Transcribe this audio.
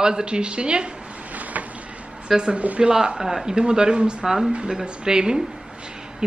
Za čišćenje. Sve sam kupila, idemo da oribamo stan, da ga spremim. I